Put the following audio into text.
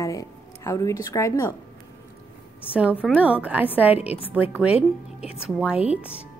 At it. How do we describe milk? So for milk, I said it's liquid, it's white,